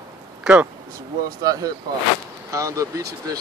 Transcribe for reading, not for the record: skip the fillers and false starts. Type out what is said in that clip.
Go. This is World Star Hip Hop, Hallandale Beach Edition.